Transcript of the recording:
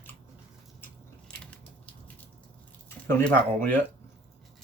ช่วงนี้ผักออกมาเยอะ